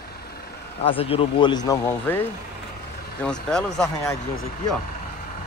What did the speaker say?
Asa de urubu eles não vão ver. Tem uns belos arranhadinhos aqui, ó.